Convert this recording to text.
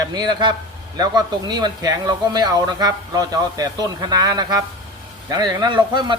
บนี้นะครับ แล้วก็ตรงนี้มันแข็งเราก็ไม่เอานะครับ เราจะเอาแต่ต้นคะน้านะครับ หลังจากนั้นเราค่อยมา